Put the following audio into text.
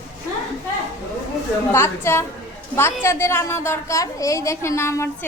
বাচ্চাদের আনা দরকার। এই দেখেন আমার।